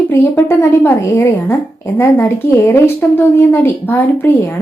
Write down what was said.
പ്രിയപ്പെട്ട നടിമാർ ഏറെയാണ്. എന്നാൽ നടിക്ക് ഏറെ ഇഷ്ടം തോന്നിയ നടി ഭാനുപ്രിയയാണ്.